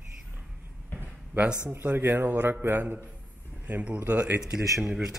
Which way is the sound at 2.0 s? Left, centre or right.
Right.